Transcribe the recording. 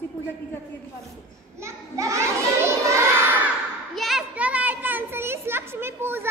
पूजा की जाती है दिवाली को? Yes, the right answer is Lakshmi Puja.